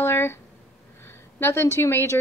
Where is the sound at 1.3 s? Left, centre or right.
Left.